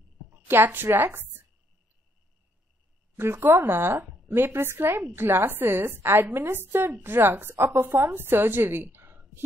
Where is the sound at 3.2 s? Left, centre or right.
Right.